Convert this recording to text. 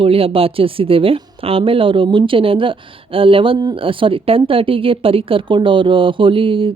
ಹೋಳಿ ಹಬ್ಬ ಆಚರಿಸಿದ್ದೇವೆ. ಆಮೇಲೆ ಅವರು ಮುಂಚೆನೇ ಅಂದ್ರೆ 11, ಸಾರಿ, 10:30ಗೆ ಪರಿ ಕರ್ಕೊಂಡು ಅವರು ಹೋಲಿ.